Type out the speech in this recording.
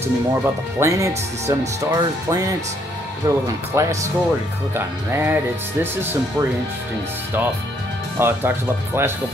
Tell me more about the planets, the seven stars, planets. You go look on classical, or you click on that. This is some pretty interesting stuff. Talks about the classical.